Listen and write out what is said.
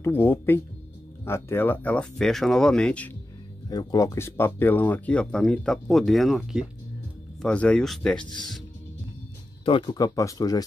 O open, a tela ela fecha novamente. Aí eu coloco esse papelão aqui, ó, para mim tá podendo aqui fazer aí os testes. Então aqui o capacitor já